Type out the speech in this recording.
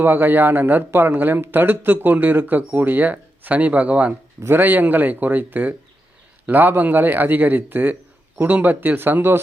வகையான நற்பலன்களையும் தடுத்து கொண்டு இருக்கக்கூடிய சனி பகவான் விரயங்களை குறைத்து லாபங்களை அதிகரித்து குடும்பத்தில் சந்தோஷ.